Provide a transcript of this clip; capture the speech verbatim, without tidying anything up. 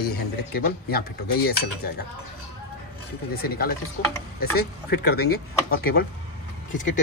ये hand brake cable यहाँ fit हो गया, ये ऐसे लग जाएगा, ठीक है। जैसे निकाले थे इसको ऐसे फिट कर देंगे और केबल खींच के।